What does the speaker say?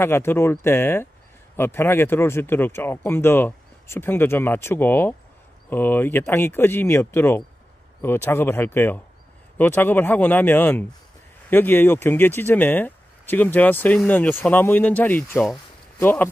차가 들어올 때 편하게 들어올 수 있도록 조금 더 수평도 좀 맞추고 이게 땅이 꺼짐이 없도록 작업을 할 거예요. 요 작업을 하고 나면 여기에 요 경계 지점에 지금 제가 서 있는 요 소나무 있는 자리 있죠. 요 앞.